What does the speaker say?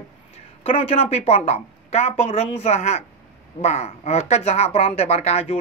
ក្នុងឆ្នាំ2010 ការពង្រឹងសហបាទកិច្ចសហប្រតិបត្តិការយោ។